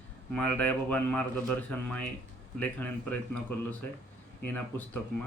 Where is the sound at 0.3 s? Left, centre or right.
Centre.